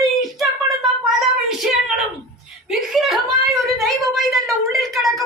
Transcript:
ഇഷ്ടപ്പെടുന്ന പല വിഷയങ്ങളും വിഗ്രഹമായ ഒരു ദൈവ പൈതലിന്റെ ഉള്ളിൽ.